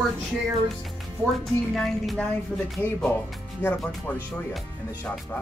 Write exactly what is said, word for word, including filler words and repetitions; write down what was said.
Four chairs, fourteen ninety-nine for the table. We got a bunch more to show you in the shop spot.